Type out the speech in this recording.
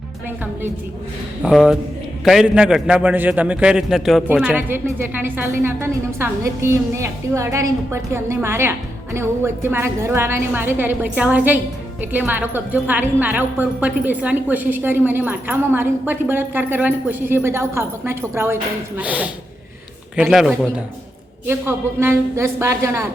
બેન કમલેશજી. કઈ રીતના ઘટના બની છે? તમે કઈ રીતના ત્યાં પહોંચ્યા? જે મારા જેઠને જેઠાણી સાલ લઈને આવતા ને, એને સામેથી એમને એક્ટિવા અડાડીને ઉપરથી અમને માર્યા અને હું વચ્ચે મારા ઘરવાળાને માર્યો ત્યારે બચાવવા જઈ એટલે મારો કબજો ફાડીને મારા ઉપર ઉપરથી બેસવાની કોશિશ કરી, મને માથામાં મારીને ઉપરથી બળાત્કાર કરવાની કોશિશ એ બધા ખાબકના છોકરાઓએ કરી છે મારા સાથે. કેટલા લોકો હતા? એ ખોબકના 10-12 જણા હતા.